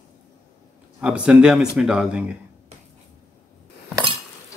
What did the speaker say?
अब संदे हम इसमें डाल देंगे।